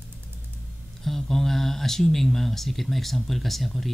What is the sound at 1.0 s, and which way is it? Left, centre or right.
Speech, centre.